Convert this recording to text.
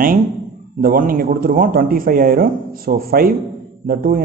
9, இந்த 1 இங்கே கொடுத்துருவோம், 25 ஆயிரும். ஸோ 5, இந்த 2.